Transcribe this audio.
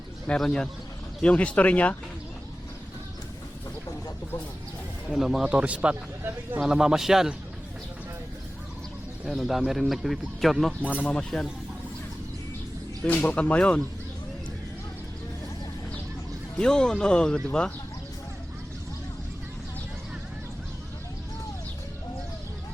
Meron yan. Yung history niya. Yan o, mga tourist spot. Mga namamasyal. Yan o, dami rin nagpipicture, no? Mga namamasyal. Ito yung Bulkan Mayon. Yun, oh, di ba?